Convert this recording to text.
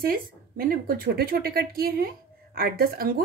मैंने बिल्कुल छोटे छोटे कट किए हैं, 8-10 अंगूर।